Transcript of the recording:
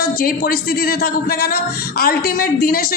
যেই পরিস্থিতিতে থাকুক না কেন, আলটিমেট দিনে।